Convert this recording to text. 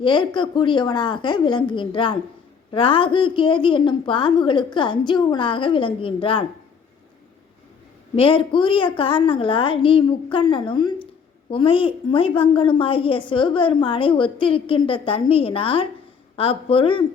ஏற்கக்கூடியவனாக விளங்குகின்றான். ராகு கேது என்னும் பாம்புகளுக்கு அஞ்சுபவனாக விளங்குகின்றான். மேற்கூறிய காரணங்களால் நீ முக்கண்ணனும் உமைபங்கனுமாகிய சிவபெருமானை ஒத்திருக்கின்ற தன்மையினால் அப்பொருள்.